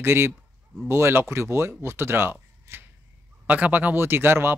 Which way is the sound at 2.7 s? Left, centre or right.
Right.